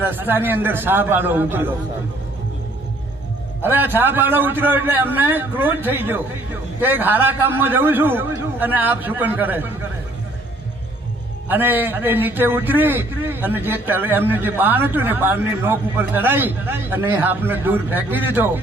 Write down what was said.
રસ્તાની અંદર સાપ આડો ઉતર્યો. હવે આ સાપ આડો ઉતર્યો એટલે એમને ક્રોધ થઈ ગયો કે એક હારા કામમાં જઉં છું અને આપ સુકન કરે છે. અને એ નીચે ઉતરી અને જે એમને જે બાણ હતું ને, બાણની નોક ઉપર ચડાવી અને એ સાપને દૂર ફેંકી દીધો.